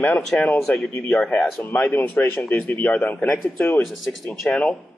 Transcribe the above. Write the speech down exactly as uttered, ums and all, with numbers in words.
Amount of channels that your D V R has. So in my demonstration, this D V R that I'm connected to is a sixteen channel.